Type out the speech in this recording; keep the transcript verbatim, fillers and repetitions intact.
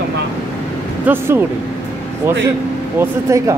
吗？这树林，我是我是这个。